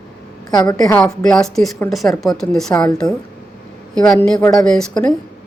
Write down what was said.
కాబట్టి half glass తీసుకుంటే సరిపోతుంది సాల్ట్. ఇవన్నీ కూడా వేసుకుని.